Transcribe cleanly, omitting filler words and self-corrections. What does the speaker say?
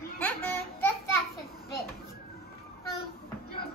That's a bit.